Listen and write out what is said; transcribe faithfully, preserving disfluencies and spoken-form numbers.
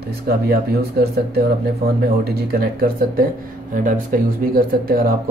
तो इसका भी आप यूज़ कर सकते हैं और अपने फ़ोन में O T G connect कर सकते हैं एंड आप इसका यूज़ भी कर सकते हैं। अगर आपको।